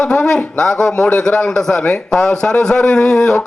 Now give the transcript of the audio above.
భూమి? నాకు 3 ఎకరాలు ఉంటుంది స్వామి. సరే సార్, ఇది.